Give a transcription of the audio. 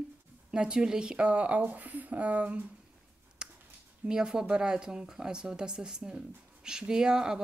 Natürlich auch mehr Vorbereitung, also das ist schwer, aber.